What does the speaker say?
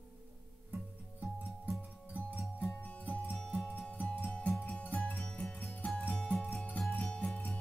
(no speech)